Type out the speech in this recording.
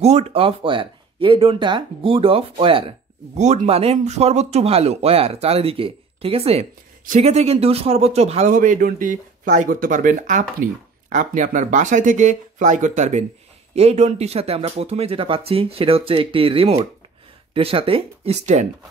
Good of war, এই ড্রোনটা good of war, good মানে সর্বোচ্চ ভালো, ওয়ার চারিদিকে, ঠিক আছে? সেক্ষেত্রে কিন্তু সর্বোচ্চ ভালোভাবে এই ড্রোনটি ফ্লাই করতে পারবেন আপনি আপনার বাসায় থেকে ফ্লাই করতে পারবেন। এই ড্রোনটির সাথে আমরা প্রথমে যেটা পাচ্ছি সেটা হচ্ছে একটি রিমোট এর সাথে স্ট্যান্ড।